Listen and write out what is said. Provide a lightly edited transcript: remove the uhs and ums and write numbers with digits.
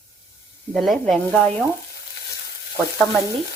இதில் வெங்காயம், கொத்தமல்லி,